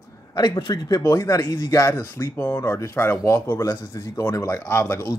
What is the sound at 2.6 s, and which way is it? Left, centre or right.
Speech, left.